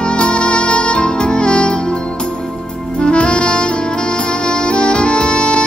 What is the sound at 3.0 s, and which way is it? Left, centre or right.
Saxophone, left.